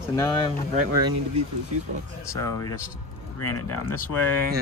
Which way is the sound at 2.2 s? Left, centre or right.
Centre.